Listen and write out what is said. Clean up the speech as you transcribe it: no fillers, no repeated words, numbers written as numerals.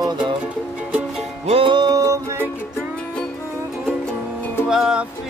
Though. We'll make it through. I feel.